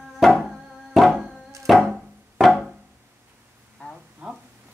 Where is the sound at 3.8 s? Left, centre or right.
Centre.